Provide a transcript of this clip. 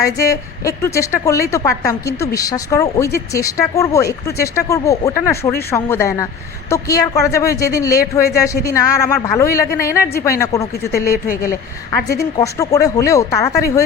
যে একটু চেষ্টা করলেই তো পারতাম, কিন্তু বিশ্বাস করো ওই যে চেষ্টা করব, একটু চেষ্টা করব, ওটা না শরীর সঙ্গ দেয় না। তো কী আর করা যাবে, যেদিন লেট হয়ে যায় সেদিন আর আমার ভালোই লাগে না, এনার্জি পাই না কোনো কিছুতে লেট হয়ে গেলে। আর যেদিন কষ্ট করে হলেও তাড়াতাড়ি হয়ে